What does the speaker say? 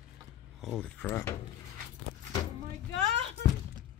Holy crap. Oh my God.